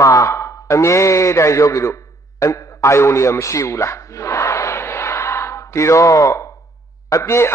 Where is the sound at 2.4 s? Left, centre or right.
Left.